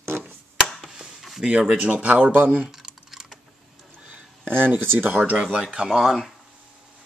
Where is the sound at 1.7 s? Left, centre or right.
Right.